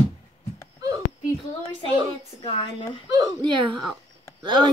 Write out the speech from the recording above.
People were saying it's gone. Yeah.